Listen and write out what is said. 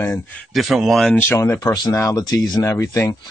And different ones showing their personalities and everything.